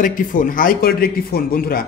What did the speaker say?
একটি phone, high কোয়ালিটির একটি ফোন বন্ধুরা।